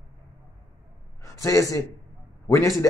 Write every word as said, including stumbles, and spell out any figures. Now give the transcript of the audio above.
So you see, when you see the